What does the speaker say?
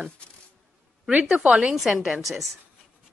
Read the following sentences.